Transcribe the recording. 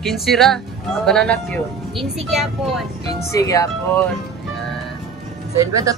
15 ra. Banana Q. 15 gyapon. 15 gyapon. Ayan. So, invite.